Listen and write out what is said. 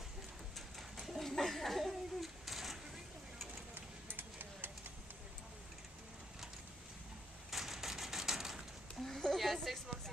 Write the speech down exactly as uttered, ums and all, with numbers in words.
Yeah, six months.